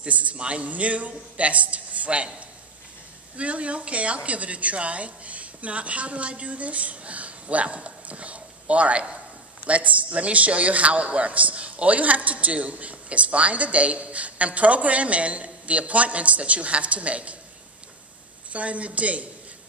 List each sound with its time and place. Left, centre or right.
0.0 s a man's voice: right
3.3 s a man's voice: right
18.5 s a man's voice: right